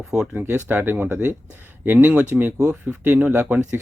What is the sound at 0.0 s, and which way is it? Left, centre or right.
Speech, centre.